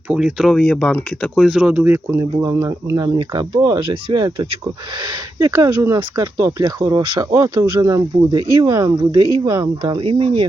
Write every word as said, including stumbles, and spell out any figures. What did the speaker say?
Півлітрові є банки. Такої зроду віку не була. Вона, вона мені каже: "Боже, Святочко, яка ж у нас картопля хороша, ото вже нам буде, і вам буде, і вам дам, і мені".